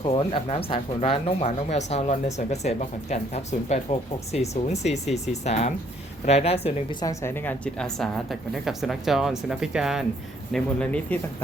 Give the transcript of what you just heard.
ขนอาบน้ำสางขนร้านน้องหมาน้องแมวชาวลอนในสวนเกษตรบางขอนแก่นครับ 0866404443 รายได้ส่วนหนึ่งที่สร้างใช้ในงานจิตอาสาแต่ขนให้กับสุนัขจรสุนัขพิการในมูลนิธิต่าง